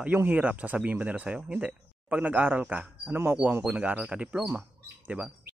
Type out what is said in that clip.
Yung hirap, sasabihin ba nila sa'yo? Hindi. Pag nag-aral ka, ano makukuha mo pag nag-aral ka? Diploma, 'di ba?